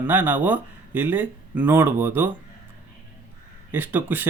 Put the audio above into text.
ನಾವು ಇಲ್ಲಿ ನೋಡ್ಬೋದು. ಎಷ್ಟು ಖುಷಿ.